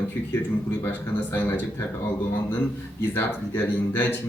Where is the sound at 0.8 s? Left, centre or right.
Left.